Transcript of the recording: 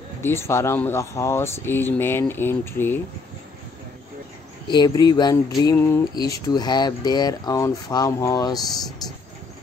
This farmhouse is main entry. Everyone dream is to have their own farmhouse.